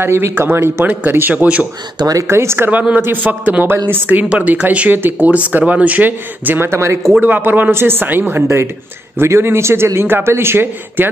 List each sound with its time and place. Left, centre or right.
0.0 s a man's voice: right
2.2 s a man's voice: right
2.7 s speech: right
3.7 s a man's voice: right
4.1 s speech: right
6.7 s a man's voice: right
7.1 s a man's voice: right